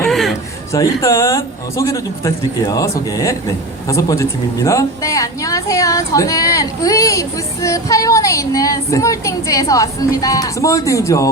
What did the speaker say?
자, 일단 소개를 좀 부탁드릴게요. 소개. 네, 다섯 번째 팀입니다. 네, 안녕하세요. 저는 의 부스 8번에 있는 스몰띵즈에서 왔습니다. 스몰띵즈.